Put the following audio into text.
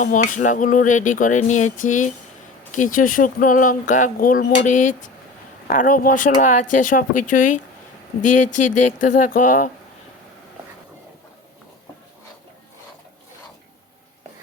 মশলাগুলো রেডি করে নিয়েছি। কিছু শুকনো লঙ্কা, গোলমরিচ, আরও মশলা আছে, সব কিছুই দিয়েছি, দেখতে থাকো।